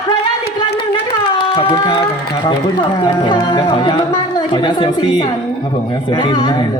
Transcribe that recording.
ไรอันอีกครั้งหนึ่งนะคะ ขอบคุณครับขอบคุณครับ ขอบคุณ ขอบคุณค่ะ เดี๋ยวขออนุญาต ขอบคุณมากๆเลย ขออนุญาตเซลฟี่ ที่มาสร้างสีสัน ครับผมขออนุญาตเซลฟี่นิดนึง